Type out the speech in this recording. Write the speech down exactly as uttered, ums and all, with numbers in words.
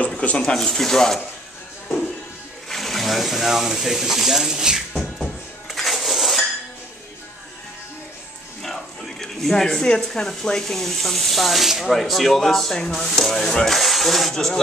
Because sometimes it's too dry. All right, so now I'm gonna take this again. Now, let me get in here. Yeah, I see it's kind of flaking in some spots. Or, or Right, see all this? flopping or Right, right. Well, this is just